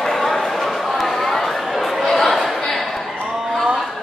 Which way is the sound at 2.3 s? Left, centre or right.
Centre.